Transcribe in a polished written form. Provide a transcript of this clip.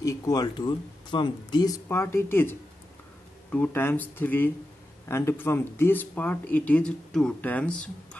Equal to, from this part it is 2 times 3 and from this part it is 2 times.